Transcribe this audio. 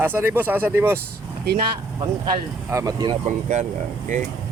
Asa ni boss? Asa ni boss? Tina, Bangkal. Ah, Matina Bangkal. Okay.